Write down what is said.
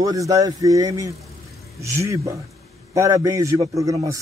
Da FM Giba. Parabéns, Giba, programação.